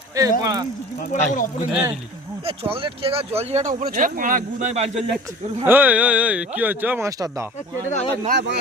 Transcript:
Chocolate cake আর জলজিরাটা উপরে। এই এই এই, কি হচ্ছে মাস্টার দা? না।